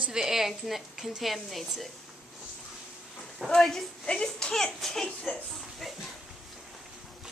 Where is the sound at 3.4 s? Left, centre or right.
Centre.